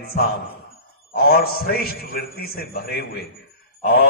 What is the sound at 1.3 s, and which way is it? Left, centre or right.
A man's voice, left.